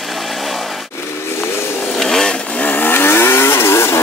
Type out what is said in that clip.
(no speech)